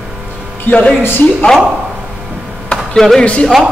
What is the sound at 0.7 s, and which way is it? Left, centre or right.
Speech, left.